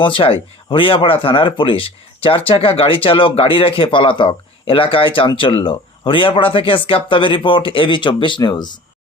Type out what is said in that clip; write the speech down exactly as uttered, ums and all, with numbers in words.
পৌঁছায় হরিহরপাড়া থানার পুলিশ। চার চাকা গাড়ি চালক গাড়ি রেখে পলাতক, এলাকায় চাঞ্চল্য। হরিহরপাড়া থেকে স্ক্যাপ্তাবের রিপোর্ট, এবি চব্বিশ নিউজ।